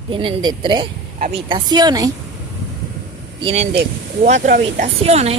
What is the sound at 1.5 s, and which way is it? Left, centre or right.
Speech, centre.